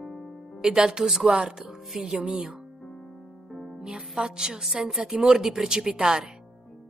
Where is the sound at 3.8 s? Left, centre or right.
Centre.